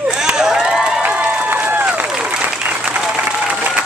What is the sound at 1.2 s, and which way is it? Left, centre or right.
Run, right.